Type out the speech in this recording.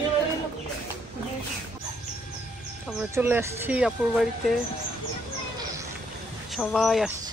আমরা চলে আসছি আপুর বাড়িতে, সবাই আসছে।